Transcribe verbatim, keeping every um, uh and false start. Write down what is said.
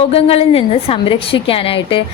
രോഗങ്ങളിൽ നിന്ന് സംരക്ഷിക്കാനായിട്ട്.